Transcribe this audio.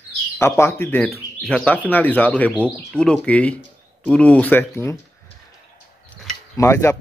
A parte de dentro já está finalizado o reboco, tudo ok, tudo certinho. Mas a